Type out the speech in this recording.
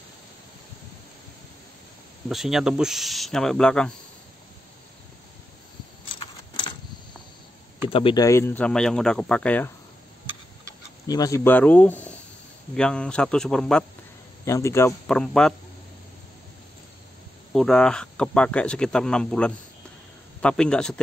Besinya tembus nyampe belakang. Kita bedain sama yang udah kepake ya. Ini masih baru, yang 1/4, yang 3/4 udah kepake sekitar 6 bulan. Tapi nggak setiap.